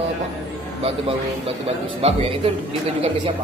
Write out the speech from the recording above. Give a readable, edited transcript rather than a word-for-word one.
Bantu-bantu sembako ya, itu ditujukan ke siapa?